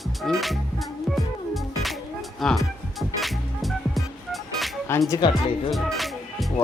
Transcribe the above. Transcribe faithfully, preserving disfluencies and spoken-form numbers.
ഉം. ആ, അഞ്ച് കട്ട്ലേറ്റ്.